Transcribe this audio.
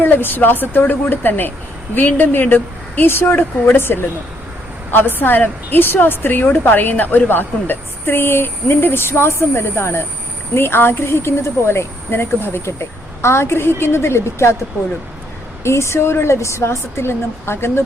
വിശ്വാസത്തോടുകൂടി തന്നെ വീണ്ടും വീണ്ടും ഈശോയുടെ കൂടെ ചെല്ലുന്നു. അവസാനം ഈശോ ആ സ്ത്രീയോട് പറയുന്ന ഒരു വാക്കുണ്ട്: സ്ത്രീയെ, നിന്റെ വിശ്വാസം വലുതാണ്, നീ ആഗ്രഹിക്കുന്നത് പോലെ നിനക്ക് ഭവിക്കട്ടെ. ആഗ്രഹിക്കുന്നത് ലഭിക്കാത്തപ്പോഴും ഈശോയിലുള്ള വിശ്വാസത്തിൽ നിന്നും അകന്നു.